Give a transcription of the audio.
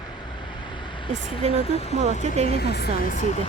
Eskiden adı Malatya Devlet Hastanesi'ydi.